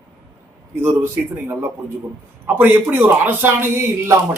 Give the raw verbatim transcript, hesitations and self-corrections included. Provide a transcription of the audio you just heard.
இது ஒரு விஷயத்தை நீங்க நல்லா புரிஞ்சுக்கணும். அப்புறம் எப்படி ஒரு அரசாணையே இல்லாமல்?